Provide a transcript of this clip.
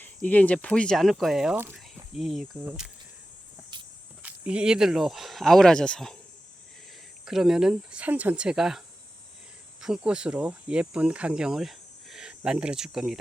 이게 이제 보이지 않을 거예요. 얘들로 아우라져서. 그러면은 산 전체가 분꽃으로 예쁜 광경을 만들어 줄 겁니다.